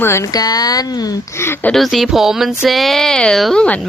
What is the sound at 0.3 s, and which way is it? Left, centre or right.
Speech, left.